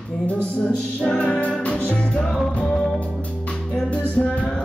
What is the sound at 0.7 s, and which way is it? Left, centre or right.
Music, left.